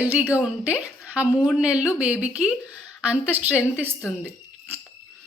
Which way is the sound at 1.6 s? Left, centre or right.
Centre.